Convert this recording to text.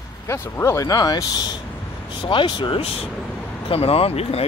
Got some really nice slicers coming on. You're gonna